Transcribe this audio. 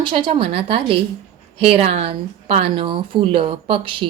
आकांक्षाच्या मनात आले, हे रान, पानं, फुलं, पक्षी.